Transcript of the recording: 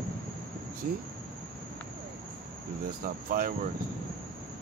See? Dude, that's not fireworks.